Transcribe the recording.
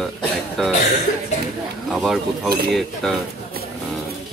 একটা আবার কোথাও গিয়ে একটা।